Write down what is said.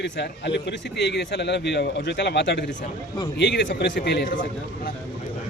Sir, ಅಲ್ಲಿ ಪರಿಸ್ಥಿತಿ ಹೇಗಿದೆ ಸರ್? ಎಲ್ಲ ಅವ್ರ ಜೊತೆ ಎಲ್ಲ ಮಾತಾಡಿದ್ರಿ ಸರ್, ಹೇಗಿದೆ ಸರ್ ಪರಿಸ್ಥಿತಿ ಅಲ್ಲಿ ಅಂತ ಸರ್?